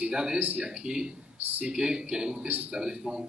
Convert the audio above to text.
Y aquí sí que queremos que se establezca un